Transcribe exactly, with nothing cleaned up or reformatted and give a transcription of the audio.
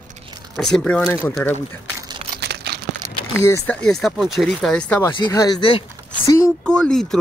Siempre van a encontrar agüita. Y esta, esta poncherita, esta vasija es de cinco litros.